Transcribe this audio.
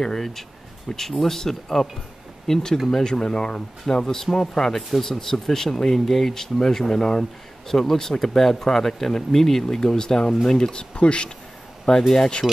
Carriage, which lifts it up into the measurement arm. Now the small product doesn't sufficiently engage the measurement arm, so it looks like a bad product and it immediately goes down and then gets pushed by the actuator.